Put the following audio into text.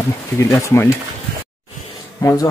के के ल्याएको छु मैले।